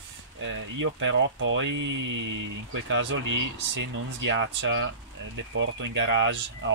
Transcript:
Io però poi in quel caso lì, se non sghiaccia, le porto in garage a